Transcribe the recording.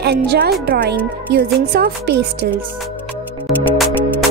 Enjoy drawing using soft pastels.